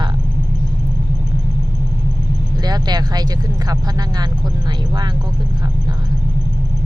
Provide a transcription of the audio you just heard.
แล้วแต่ใครจะขึ้นขับพนักงานคนไหนว่างก็ขึ้นขับนะคะ